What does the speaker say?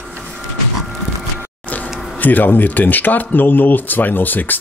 Hier haben wir den Start 00206.